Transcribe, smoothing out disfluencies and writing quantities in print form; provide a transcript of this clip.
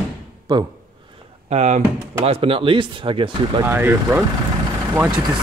Boom. Last but not least, I guess you'd like to hear it run. I want you to